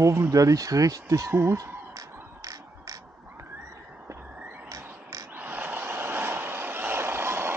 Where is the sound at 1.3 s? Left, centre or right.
Right.